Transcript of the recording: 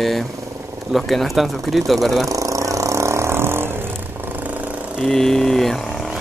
Los que no están suscritos, ¿verdad? Y